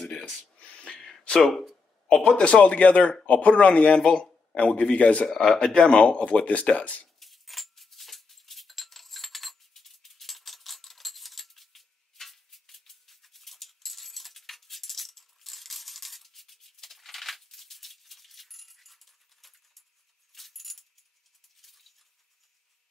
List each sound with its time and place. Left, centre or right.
0.6 s a sound: left
0.8 s a sound: centre
1.4 s speech: centre
2.2 s a man's voice: left
5.3 s speech: centre
5.6 s speech: centre
5.9 s speech: left
7.2 s dog: centre
20.3 s keys jangling: centre
21.5 s a sound: centre